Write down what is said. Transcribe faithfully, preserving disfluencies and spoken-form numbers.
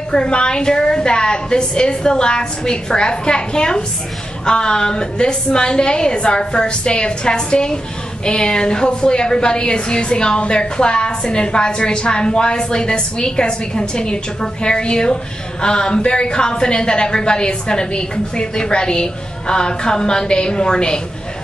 Reminder that this is the last week for F C A T camps. Um, this Monday is our first day of testing, and hopefully everybody is using all of their class and advisory time wisely this week as we continue to prepare you. Um, very confident that everybody is gonna be completely ready, uh, come Monday morning.